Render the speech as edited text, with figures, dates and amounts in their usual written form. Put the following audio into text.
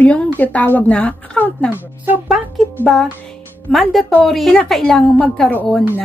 Yung tinatawag na account number. So, bakit ba mandatory kinakailangan magkaroon